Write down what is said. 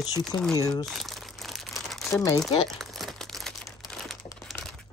You can use to make it.